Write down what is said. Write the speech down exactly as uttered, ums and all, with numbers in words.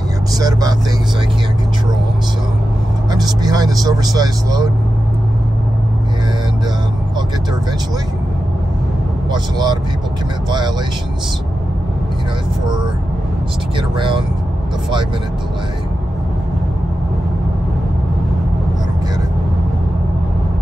Upset about things I can't control. So I'm just behind this oversized load, and um, I'll get there eventually. Watching a lot of people commit violations, you know, for just to get around the five minute delay. I don't get it.